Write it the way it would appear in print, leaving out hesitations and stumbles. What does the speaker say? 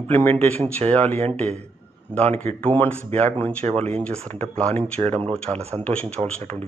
Implementation చేయాలి అంటే దానికి 2 మంత్స్ బ్యాక్ నుంచే వాళ్ళు ఏం చేస్తారంటే ప్లానింగ్ చేయడంలో చాలా సంతోషించవలసినటువంటి.